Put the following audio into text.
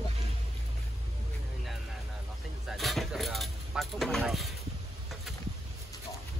Là nó sẽ giải quyết được ban phúc ban lành.